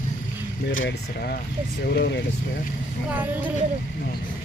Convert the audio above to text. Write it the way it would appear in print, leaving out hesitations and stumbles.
మీరు ఏడుస్తారా? ఎవరెవరు ఏడుస్తారు? అందరూ.